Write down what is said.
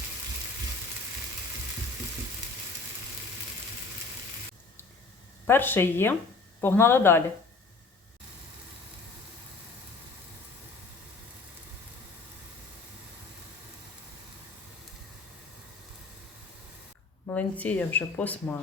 Перший є, погнали далі. Млинці я вже посмажила.